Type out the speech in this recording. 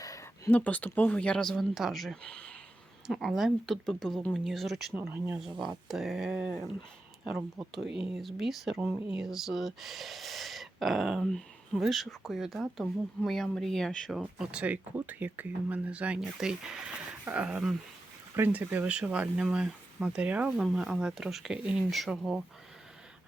Ну, поступово я розвантажую. Але тут би було мені зручно організувати роботу і з бісером, і з вишивкою. Да? Тому моя мрія, що оцей кут, який у мене зайнятий, в принципі, вишивальними матеріалами, але трошки іншого.